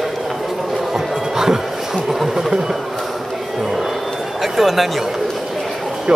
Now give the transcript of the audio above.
今日は何を？